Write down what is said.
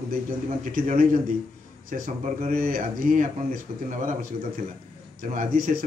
ଦେଇଛନ୍ତି, ମାନେ ଚିଠି ଜଣାଇଛନ୍ତି, ସେ ସମ୍ପର୍କରେ ଆଜି ହିଁ ଆପଣ ନିଷ୍ପତ୍ତି ନେବାର ଆବଶ୍ୟକତା ଥିଲା। ତେଣୁ ଆଜି ସେ।